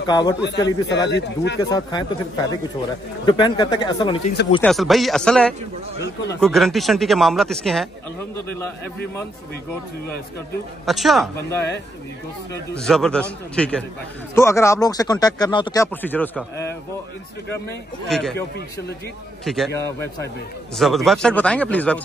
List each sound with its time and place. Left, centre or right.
0.0 s speech: centre
0.4 s speech: left
1.6 s speech: centre
3.3 s speech: centre
4.6 s speech: centre
10.9 s speech: centre
12.7 s speech: centre
18.0 s speech: centre
19.4 s speech: centre